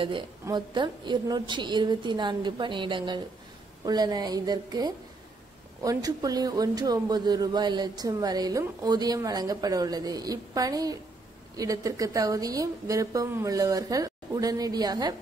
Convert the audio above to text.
மொத்தம் 224 பணியிடங்கள் உள்ளன. இதற்கு 1.19 ரூபாய் லட்சம் வரையிலும் ஊதியம் வழங்கப்பட உள்ளது. இப்பணி இடத்திற்கு தகுதியும் விருப்பமும் உள்ளவர்கள் உடனடியாக.